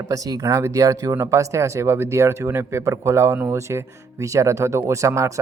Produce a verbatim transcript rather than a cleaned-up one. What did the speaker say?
પછી ઘણા વિદ્યાર્થીઓ નપાસ થયા છે, એવા વિદ્યાર્થીઓને પેપર ખોલાવવાનું છે વિચાર અથવા તો ઓછા માર્ક્સ.